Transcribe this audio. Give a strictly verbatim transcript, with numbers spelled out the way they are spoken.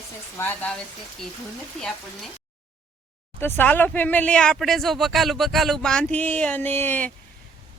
છે, સ્વાદ આવે છે, કીધું નથી આપણને. તો ચાલો ફેમિલી, આપણે જો બકાલું બકાલું બાંધી અને.